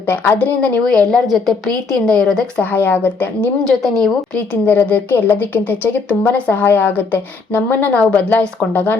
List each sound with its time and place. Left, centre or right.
0.1 s a woman's voice: left
0.9 s a woman's voice: centre
2.7 s a woman's voice: left
3.6 s a woman's voice: centre
4.6 s a woman's voice: left